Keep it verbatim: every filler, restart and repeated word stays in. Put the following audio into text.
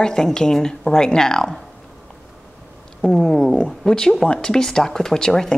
Thinking right now. Ooh, would you want to be stuck with what you are thinking?